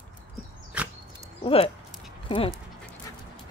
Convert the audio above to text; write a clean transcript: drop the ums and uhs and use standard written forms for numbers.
What?